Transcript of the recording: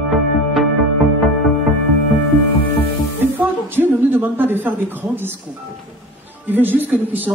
Des fois, Dieu ne nous demande pas de faire des grands discours. Il veut juste que nous puissions